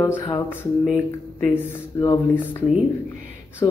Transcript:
How to make this lovely sleeve. So